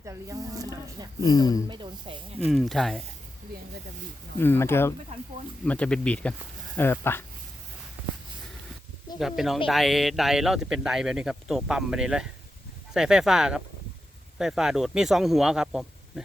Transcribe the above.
จะเลี้ยงเนี่ย อืม ไม่โดนแสงไง อืมใช่ เลี้ยงก็จะบีบหน่อย อืมมันจะ ไม่ทันฝน มันจะเบียดบีดกัน เออปะ ครับเป็นน้องไดเราจะเป็นไดแบบนี้ครับ ตัวปั๊มแบบนี้เลย ใส่ไฟฟ้าครับ ไฟฟ้าดูดมีสองหัวครับผม